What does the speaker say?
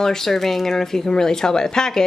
Serving. I don't know if you can really tell by the package.